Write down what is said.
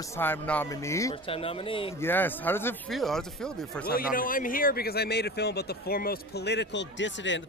First time nominee. First time nominee. Yes. How does it feel? How does it feel to be a first time nominee? Well, you know, I'm here because I made a film about the foremost political dissident.